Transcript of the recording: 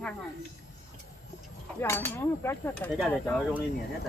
Thế ra để cho rong lên nhỉ.